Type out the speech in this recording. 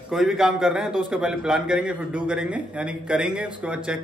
कोई भी काम कर रहे हैं तो उसको पहले प्लान करेंगे, फिर डू करेंगे, यानी कि करेंगे, उसके बाद चेक।